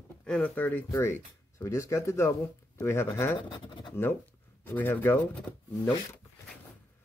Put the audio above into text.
And a 33. So we just got the double. Do we have a hat? Nope. Do we have go? Nope.